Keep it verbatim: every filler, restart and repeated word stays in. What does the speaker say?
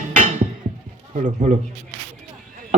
Hello hello.